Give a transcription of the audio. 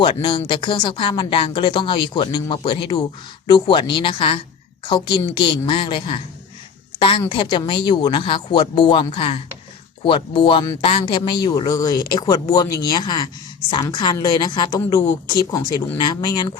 วดหนึ่งแต่เครื่องซักผ้ามันดังก็เลยต้องเอาอีกขวดหนึ่งมาเปิดให้ดู ดูขวดนี้นะคะเขากินเก่งมากเลยค่ะ ตั้งแทบจะไม่อยู่นะคะ ขวดบวมค่ะ ขวดบวมตั้งแทบไม่อยู่เลยไอ้ขวดบวมอย่างเงี้ยค่ะสำคัญเลยนะคะ ต้องดูคลิปของเสลุงนะ ไม่งั้น